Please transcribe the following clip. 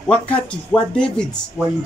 Wakati wa Davids wa.